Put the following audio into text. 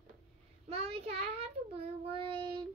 Mommy, can I have the blue one?